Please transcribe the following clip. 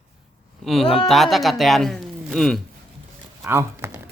น้ำตาตั๊กแตน เอา